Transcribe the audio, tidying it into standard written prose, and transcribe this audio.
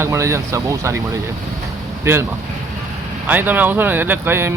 મળે છે અને બહુ સારી મળે છે ભેલમાં. અહીં તમે આવશો ને એટલે કંઈ.